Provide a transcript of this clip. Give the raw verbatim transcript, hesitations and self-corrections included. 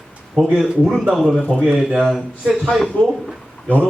거기에 오른다 그러면 거기에 대한 시세 차익도 여러.